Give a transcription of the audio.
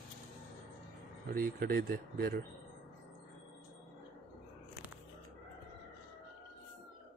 ನೋಡಿ, ಈ ಕಡೆ ಇದೆ ಬೇರು.